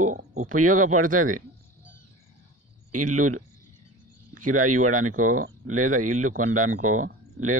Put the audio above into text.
ఉపయోగపడుతుంది. ఇల్లు కిరాయి ఇవ్వడానికో లేదా ఇల్లు కొనడానికో.